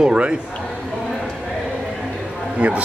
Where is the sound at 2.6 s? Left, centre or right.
Right.